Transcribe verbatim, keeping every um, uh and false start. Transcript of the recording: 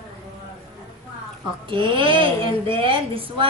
Okay, and then this one.